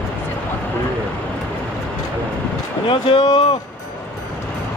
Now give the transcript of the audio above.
안녕하세요.